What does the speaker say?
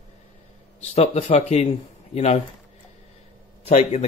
Stop the fucking, you know, taking the